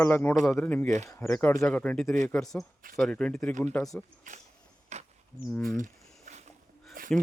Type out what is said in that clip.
ಆಗಿ ನೋಡೋದಾದರೆ ನಿಮಗೆ ರೆಕಾರ್ಡ್ ಜಾಗ 23 ಏಕರ್ಸು, ಸಾರಿ, 23 ಗುಂಟಾಸು. ನಿಮ್ಗೆ.